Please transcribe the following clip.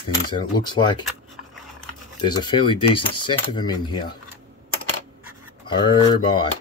Things, and it looks like there's a fairly decent set of them in here. Oh my.